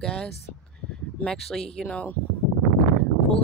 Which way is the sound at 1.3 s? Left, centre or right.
Centre.